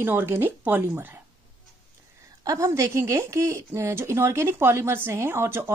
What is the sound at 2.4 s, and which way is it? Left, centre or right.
A woman's voice, right.